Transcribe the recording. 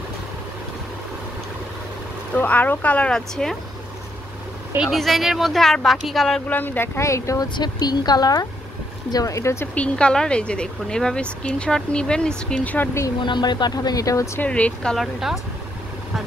তো আরও কালার আছে এই ডিজাইনের মধ্যে, আর বাকি কালারগুলো আমি দেখাই। এটা হচ্ছে পিঙ্ক কালার, যেমন এটা হচ্ছে পিঙ্ক কালার। এই যে দেখুন, এভাবে স্ক্রিনশট নেবেন, স্ক্রিনশট দিয়ে ইমো নাম্বারে পাঠাবেন। এটা হচ্ছে রেড কালারটা।